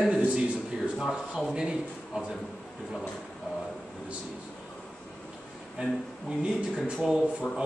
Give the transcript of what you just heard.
The disease appears, not how many of them develop the disease. And we need to control for